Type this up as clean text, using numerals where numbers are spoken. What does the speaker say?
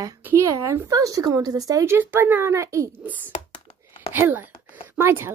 Yeah, and first to come onto the stage is Banana Eats. Hello, my talent.